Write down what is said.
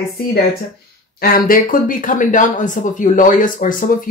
I see that there could be coming down on some of you lawyers or some of you.